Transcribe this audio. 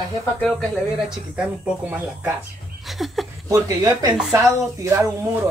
La jefa creo que le voy a ir achiquitando un poco más la casa. Porque yo he pensado tirar un muro.